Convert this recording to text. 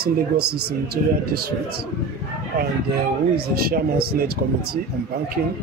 Lagos East Senatorial District, and who is the chairman Senate Committee on Banking.